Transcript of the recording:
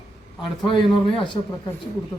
अडथळा येणार नाही अशा प्रकारची पूर्तता.